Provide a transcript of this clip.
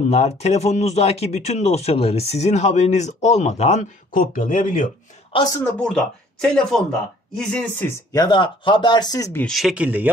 Telefonunuzdaki bütün dosyaları sizin haberiniz olmadan kopyalayabiliyor. Aslında burada telefonda izinsiz ya da habersiz bir şekilde.